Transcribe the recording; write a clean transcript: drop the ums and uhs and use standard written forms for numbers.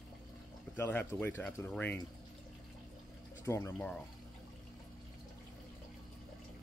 But that'll have to wait till after the rain storm tomorrow.